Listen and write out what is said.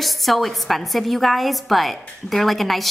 So expensive, you guys, but they're like a nice